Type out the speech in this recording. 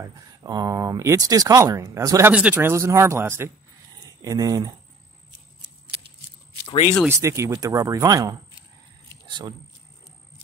It's discoloring. That's what happens to translucent hard plastic. And then crazily sticky with the rubbery vinyl. So.